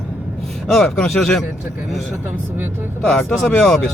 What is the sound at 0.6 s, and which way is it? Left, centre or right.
Speech, centre.